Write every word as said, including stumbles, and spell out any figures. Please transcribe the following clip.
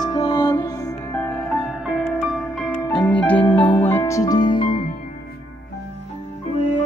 Calling, and we didn't know what to do.